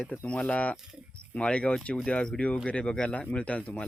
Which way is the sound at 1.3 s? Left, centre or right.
Left.